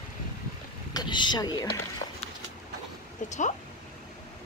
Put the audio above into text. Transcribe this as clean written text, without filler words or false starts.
I'm going to show you the top.